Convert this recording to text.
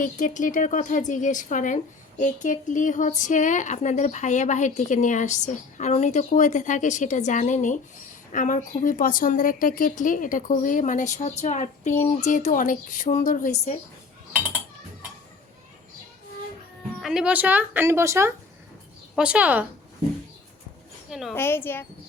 এই কেটলিটার কথা জিজ্ঞেস করেন, এই কেটলি হচ্ছে আপনাদের ভাইয়া বাহির থেকে নিয়ে আসছে, আর উনি তো কুয়েতে থাকে সেটা জানেনই। আমার খুবই পছন্দের একটা কেটলি, এটা খুবই মানে স্বচ্ছ আর প্রিন্ট যেহেতু অনেক সুন্দর হয়েছে। আন্নি বসো, আন্নি বসো, বসো কেন? এই যে।